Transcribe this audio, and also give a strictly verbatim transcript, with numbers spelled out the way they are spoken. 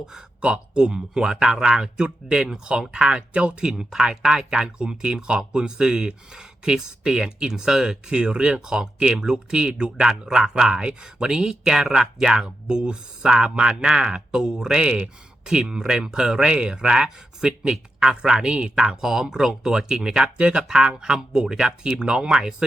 เกาะกลุ่มหัวตารางจุดเด่นของทางเจ้าถิ่นภายใต้การคุมทีมของกุนซือคริสเตียนอินเซอร์ คือเรื่องของเกมลุกที่ดุดันหลากหลาย วันนี้แกนหลักอย่างบูซามาน่าตูเร่ ทิมเรมเพเร่ และฟิตนิกอารานีต่างพร้อมลงตัวจริงนะครับ เจอกับทางฮัมบูร์กนะครับทีมน้องใหม่